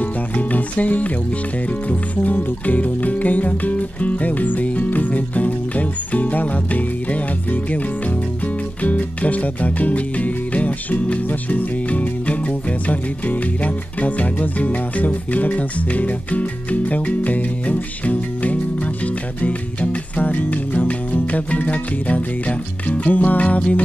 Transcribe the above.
Da ribanceira é o mistério profundo, queira ou não queira, é o vento ventando, é o fim da ladeira, é a viga, é o vão. Festa da gumieira, é a chuva chovendo, é conversa ribeira, das águas de março é o fim da canseira. É o pé, é o chão, é a mastradeira, passarinho na mão, pedra da tiradeira, uma ave no